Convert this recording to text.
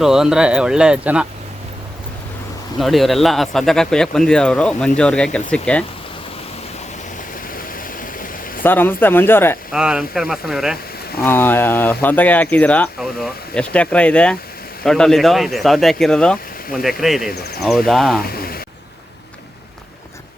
ಅಂದರೆ ಒಳ್ಳೆ ಜನ ನೋಡಿ ಇವರೆಲ್ಲ ಸದ್ಯಕ್ಕೆ ಕುಯ್ಯಕ್ಕೆ ಬಂದಿದ್ದಾರೆ ಅವರು ಮಂಜು ಅವ್ರಿಗೆ ಕೆಲಸಕ್ಕೆ. ಸರ್ ನಮಸ್ತೆ ಮಂಜು ಅವರೇ. ಹಾಂ, ನಮಸ್ಕಾರ ಮಾಸ್ವಾಮಿ ಅವರೇ. ಸೌತೆಕಾಯಿ ಹಾಕಿದ್ದೀರಾ? ಹೌದು. ಎಷ್ಟು ಎಕರೆ ಇದೆ ಟೋಟಲ್ ಇದು? ಎಕರೆ ಇದೆ. ಸೌತೆ ಹಾಕಿರೋದು? 1 ಎಕರೆ ಇದೆ ಇದು. ಹೌದಾ?